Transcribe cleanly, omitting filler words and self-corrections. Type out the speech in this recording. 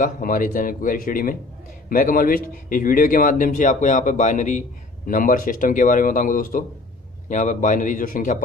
हमारे चैनल को स्टडी में। मैं कमल बिष्ट इस वीडियो के माध्यम से आपको यहाँ पर binary number system के बारे में बताऊंगा। दोस्तों यहाँ पर बाइनरी जो संख्या।